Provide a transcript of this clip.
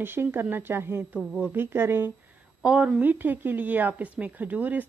Garnishing करना चाहें तो वो भी करें। और मीठे के लिए आप इसमें खजूर।